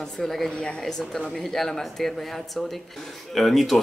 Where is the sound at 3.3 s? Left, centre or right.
Centre.